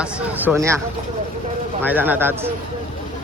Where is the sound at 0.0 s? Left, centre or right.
Centre.